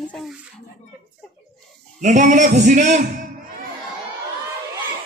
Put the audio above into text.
नोंथांमोना खुसि ना?